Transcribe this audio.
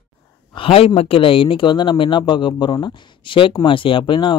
Hi மக்களே, இன்றைக்கி வந்து நம்ம என்ன பார்க்க போகிறோம்னா ஷேக் மாசி அப்படின்னா.